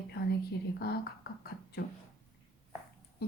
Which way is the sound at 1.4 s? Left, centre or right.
Left.